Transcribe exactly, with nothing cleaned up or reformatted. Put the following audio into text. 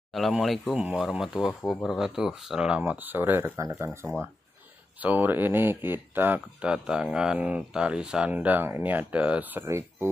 Assalamualaikum warahmatullahi wabarakatuh. Selamat sore rekan-rekan semua. Sore ini kita kedatangan tali sandang. Ini ada seribu.